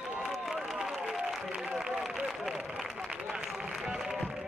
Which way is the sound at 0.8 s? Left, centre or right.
Centre.